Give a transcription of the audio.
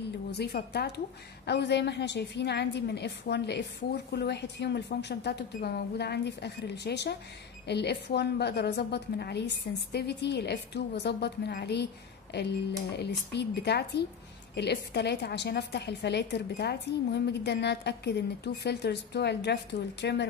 الوظيفة بتاعته، أو زي ما إحنا شايفين عندي من F1 ل F4 كل واحد فيهم ال function بتاعته بتبقى موجودة عندي في آخر الشاشة. ال F1 بقدر اظبط من عليه ال sensitivity، ال F2 بظبط من عليه ال speed بتاعتي، ال F3 عشان افتح الفلاتر بتاعتي. مهم جدا ان أنا اتاكد ان ال two filters بتوع ال draft وال trimmer.